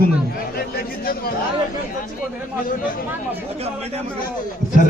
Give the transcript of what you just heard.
సరే.